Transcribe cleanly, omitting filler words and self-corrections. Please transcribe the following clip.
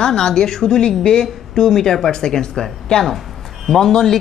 না দিয়ে শুধু লিখবে 2 metre per second square. কেন? মন্দন।